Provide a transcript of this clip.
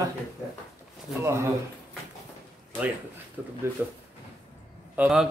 Oh ya, tutup dulu tuh.